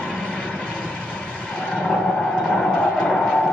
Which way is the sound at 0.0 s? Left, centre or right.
Centre.